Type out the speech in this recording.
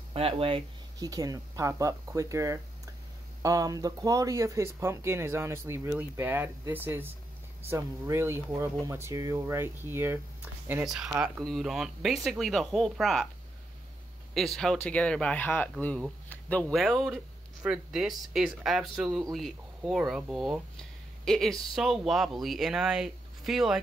That way he can pop up quicker. The quality of his pumpkin is honestly really bad. This is some really horrible material right here, and it's hot glued on. Basically, the whole prop is held together by hot glue. The weld for this is absolutely horrible. It is so wobbly, and I feel like